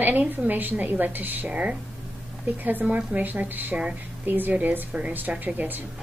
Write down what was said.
Any information that you like to share, because the more information you like to share, the easier it is for your instructor to get